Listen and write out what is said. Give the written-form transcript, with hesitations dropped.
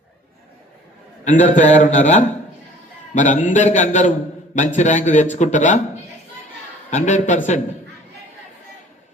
అందరు తయారున్నారా? మరి అందరికి అందరూ మంచి ర్యాంకు తెచ్చుకుంటారా? 100%.